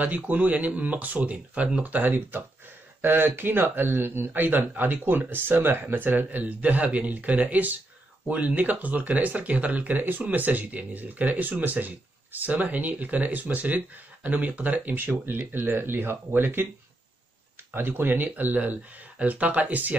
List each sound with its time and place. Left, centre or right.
0.0 s speech: right
17.7 s speech: right